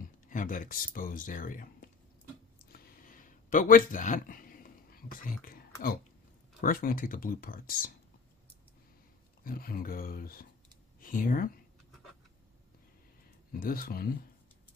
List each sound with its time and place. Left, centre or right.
0.3 s speech: left
2.7 s a sound: left
6.6 s speech: left
9.4 s speech: left
13.5 s speech: left